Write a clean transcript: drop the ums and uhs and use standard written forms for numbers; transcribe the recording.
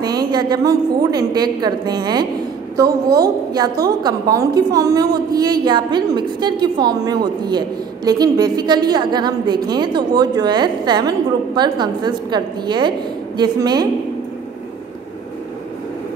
हैं या जब हम फूड इंटेक करते हैं तो वो या तो कंपाउंड की फॉर्म में होती है या फिर मिक्सचर की फॉर्म में होती है। लेकिन बेसिकली अगर हम देखें तो वो जो है 7 ग्रुप पर कंसिस्ट करती है, जिसमें।